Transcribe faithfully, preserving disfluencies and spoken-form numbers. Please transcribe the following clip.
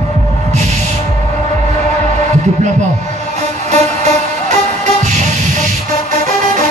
Tu te plains pas.